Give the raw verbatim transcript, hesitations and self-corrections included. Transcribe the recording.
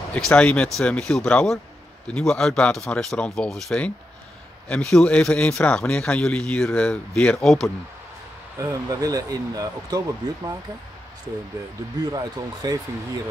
Ik sta hier met Michiel Brouwer, de nieuwe uitbater van restaurant Wolversveen. En Michiel, even één vraag. Wanneer gaan jullie hier uh, weer open? Uh, wij willen in uh, oktober buurt maken. Dus de, de, de buren uit de omgeving hier.